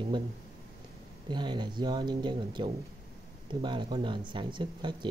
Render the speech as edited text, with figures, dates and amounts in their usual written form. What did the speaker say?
Minh. Thứ hai là do nhân dân làm chủ. Thứ ba là có nền sản xuất phát triển.